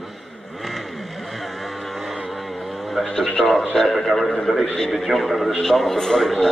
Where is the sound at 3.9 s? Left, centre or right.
Centre.